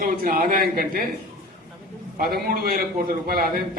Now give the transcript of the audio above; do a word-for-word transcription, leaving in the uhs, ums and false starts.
వచ్చిన ఆదాయం కంటే పదమూడు వేల కోట్ల రూపాయల ఆదాయం.